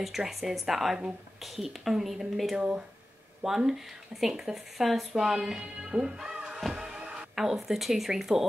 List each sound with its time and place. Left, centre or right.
0.2 s speech: centre
6.6 s music: centre
7.0 s music: right
7.3 s speech: centre